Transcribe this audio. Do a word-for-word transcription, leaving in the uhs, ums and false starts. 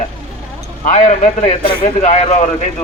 ஆயிரம் பேத்துல எத்தனை பேத்துக்கு ஆயிரம் ரூபாய் வருது? கை.